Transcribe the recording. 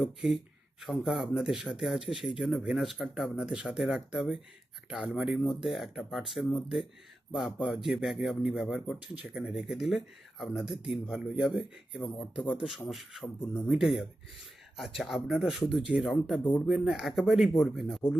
লক্ষ্মী সংখ্যা আপনাদের সাথে আছে, সেই জন্য ভেনাস কার্ডটা আপনাদের সাথে রাখতে হবে, একটা আলমারির মধ্যে, একটা পার্সের মধ্যে, বা যে ব্যাগে আপনি ব্যবহার করছেন সেখানে রেখে দিলে আপনাদের দিন ভালো যাবে এবং অর্থগত সমস্যা সম্পূর্ণ মিটে যাবে। আচ্ছা, আপনারা শুধু যে রংটা পরবেন না, একেবারেই পরবেন না, হলুদ।